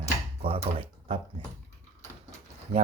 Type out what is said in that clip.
เกาะเข้าไปปั๊บเนี่ย